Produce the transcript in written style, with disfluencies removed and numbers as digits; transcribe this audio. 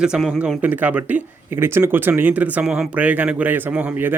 సమూహంగా ఉంటుంది. కాబట్టి ఇక్కడ ఇచ్చిన క్వశ్చన్ నియంత్రిత సమూహం ప్రయోగానికి గురయ్యే సమూహం.